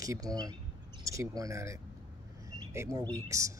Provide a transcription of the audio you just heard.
Keep going. Just keep going at it. 8 more weeks.